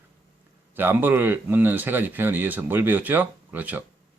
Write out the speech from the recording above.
자, 안부를 묻는 세 가지 표현에 의해서 뭘 배웠죠? 그렇죠.